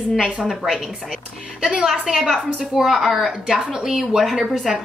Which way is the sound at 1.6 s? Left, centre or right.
Right.